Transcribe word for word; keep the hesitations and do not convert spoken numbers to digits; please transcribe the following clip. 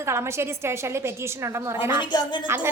കളമശ്ശേരി സ്റ്റേഷനിൽ പെറ്റീഷൻ ഉണ്ടെന്ന് പറഞ്ഞാൽ അവനിക്ക് അങ്ങനത്തെ.